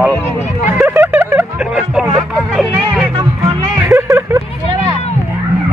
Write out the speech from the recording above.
Kolesterol.